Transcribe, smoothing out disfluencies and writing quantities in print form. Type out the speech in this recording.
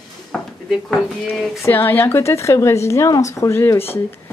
Des colliers. Il y a un côté très brésilien dans ce projet aussi.